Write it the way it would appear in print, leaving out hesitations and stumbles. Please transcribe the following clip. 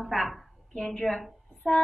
法编织。